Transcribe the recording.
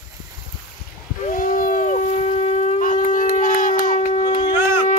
Hallelujah.